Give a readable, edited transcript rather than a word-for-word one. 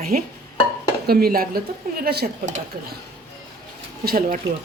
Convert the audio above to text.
आहे. कमी लागलं तर मी रशात पण टाकलं. कशाला वाटोळं.